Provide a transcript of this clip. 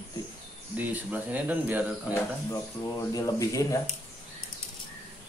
Di sebelah sini dan biar kelihatan. 20 dilebihin ya.